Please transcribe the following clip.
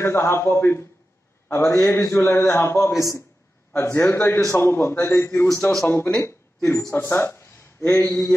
যায় half of AB, আবার A B equal লেখা যায় half of AC. আর যেহেতু এটা সমকোণ, তাহলে এই ত্রিভুজটাও সমকোণী ত্রিভুজ, অর্থাৎ AEF।